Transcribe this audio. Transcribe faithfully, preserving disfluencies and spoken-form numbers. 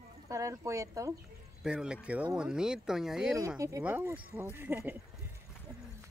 Para el polletón. Pero le quedó bonito, doña Irma. Vamos, vamos.